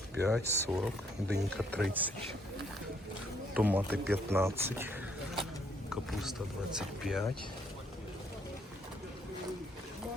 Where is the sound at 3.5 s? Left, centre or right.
Centre.